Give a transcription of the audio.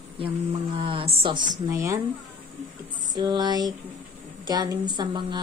Yung mga sauce na yan, it's like galing sa mga